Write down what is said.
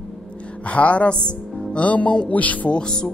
Raras amam o esforço.